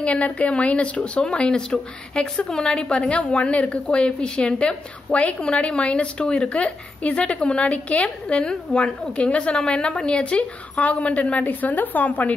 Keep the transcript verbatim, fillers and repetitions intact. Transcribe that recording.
இங்கே என்ன இருக்குது minus two so minus two எக்ஸுக்கு முன்னாடி பாருங்கள் ஒன் இருக்குது கோஎஃபிஷியன்ட்டு ஒய்க்கு முன்னாடி மைனஸ் டூ இருக்குது இசட்டுக்கு முன்னாடி K then one ஓகேங்களா ஸோ நம்ம என்ன பண்ணியாச்சு ஆகுமெண்டட் மேட்ரிக்ஸ் வந்து ஃபார்ம் பண்ணி.